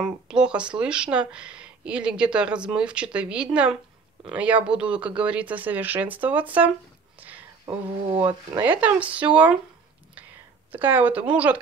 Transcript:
Плохо слышно или где-то размывчато видно. Я буду, как говорится, совершенствоваться. Вот. На этом все. Такая вот мужу.